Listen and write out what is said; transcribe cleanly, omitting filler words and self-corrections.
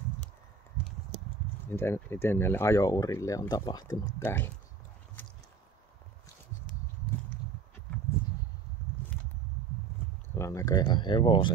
Miten näille ajourille on tapahtunut täällä? Täällä on näköjään hevoset.